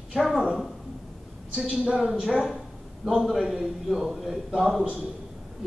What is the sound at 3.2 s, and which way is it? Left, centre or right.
A man's voice, centre.